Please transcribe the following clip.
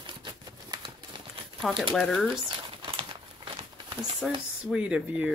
Pocket letters. That's so sweet of you.